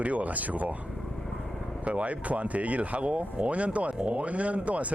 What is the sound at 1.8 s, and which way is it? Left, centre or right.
Speech, right.